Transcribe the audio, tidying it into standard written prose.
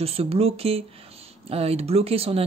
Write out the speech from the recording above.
De se bloquer et de bloquer son